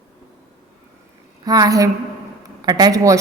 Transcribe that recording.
हा आहे अटॅच.